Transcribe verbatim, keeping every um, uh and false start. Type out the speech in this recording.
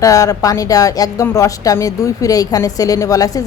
আর পানিটা একদম রসটা আমি দুই ফিরে এখানে চেলে নেবো লাগছে।